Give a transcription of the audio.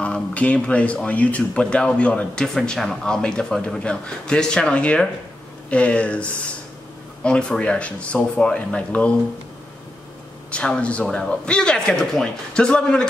gameplays on YouTube, but that will be on a different channel. I'll make that for a different channel. This channel here is only for reactions so far and like little challenges or whatever. But you guys get the point. Just let me know in the